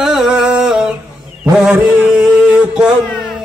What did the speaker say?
Tariqan.